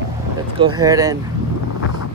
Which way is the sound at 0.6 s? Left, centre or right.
Centre.